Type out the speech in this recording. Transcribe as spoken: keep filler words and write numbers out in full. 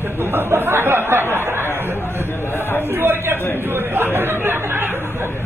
कमजोर क्या कमजोर है।